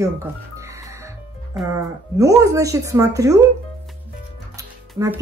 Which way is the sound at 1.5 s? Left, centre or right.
Centre.